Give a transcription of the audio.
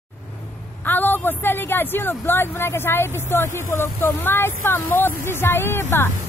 Alô, você ligadinho no blog Boneca Jaíba, estou aqui com o locutor mais famoso de Jaíba.